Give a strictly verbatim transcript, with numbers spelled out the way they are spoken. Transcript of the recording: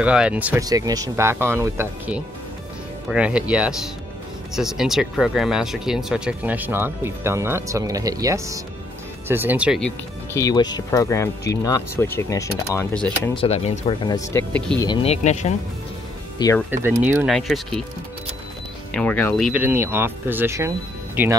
Go ahead and switch the ignition back on with that key. We're gonna hit yes. It says insert program master key and switch ignition on. We've done that, so I'm gonna hit yes. It says insert you key you wish to program, do not switch ignition to on position. So that means we're gonna stick the key in the ignition, the, the new nitrous key, and we're gonna leave it in the off position. Do not